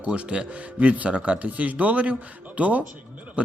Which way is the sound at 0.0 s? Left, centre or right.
Right.